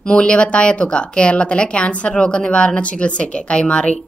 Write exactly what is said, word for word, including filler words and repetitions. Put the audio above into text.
മൂല്യവത്തായ തുക കേരളത്തിലെ ക്യാൻസർ രോഗനിവാരണ ചികിത്സയ്ക്ക് കൈമാറി.